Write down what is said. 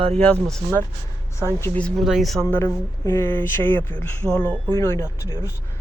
Yazmasınlar. Sanki biz burada insanların şey yapıyoruz, zorla oyun oynattırıyoruz.